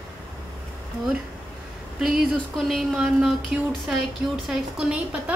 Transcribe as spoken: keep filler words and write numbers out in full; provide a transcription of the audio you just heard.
और प्लीज़ उसको नहीं मारना, क्यूट सा है, क्यूट सा है, इसको नहीं पता।